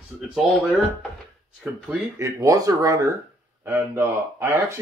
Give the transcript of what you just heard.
It's all there. It's complete. It was a runner, and I actually